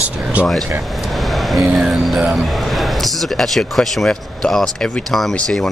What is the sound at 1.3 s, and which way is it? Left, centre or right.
Vehicle, centre.